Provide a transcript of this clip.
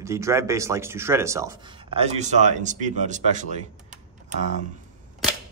The drive base likes to shred itself, as you saw in speed mode especially.